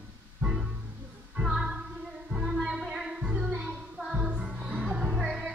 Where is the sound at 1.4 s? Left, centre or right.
Centre.